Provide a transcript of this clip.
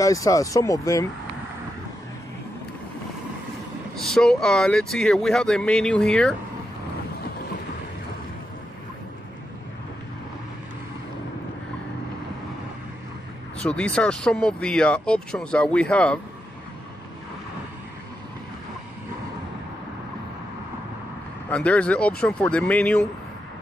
Guys, some of them. So let's see here. We have the menu here. So these are some of the options that we have. And there's the option for the menu.